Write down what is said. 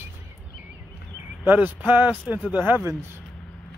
That is passed into the heavens.